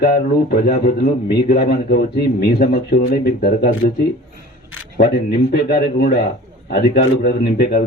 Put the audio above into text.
అధికారులు, ప్రజాప్రతినిధులు మీ గ్రామానికి వచ్చి మీ సమక్షంలోనే మీకు దరఖాస్తులు ఇచ్చి వాటిని నింపే కార్యక్రమం కూడా అధికారులు ప్రజలు నింపే కార్యక్రమం.